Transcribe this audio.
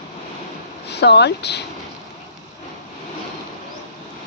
Salt.